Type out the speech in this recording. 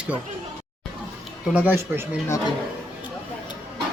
Go. Ito na guys, first meal natin.